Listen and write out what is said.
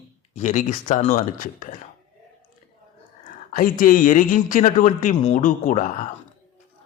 ఎరిగిస్తాను అని చెప్పాను. అయితే ఎరిగించినటువంటి మూడు కూడా.